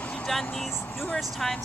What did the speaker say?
We've done these numerous times.